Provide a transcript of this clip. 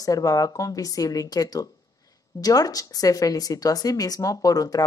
Observaba con visible inquietud. George se felicitó a sí mismo por un trabajo.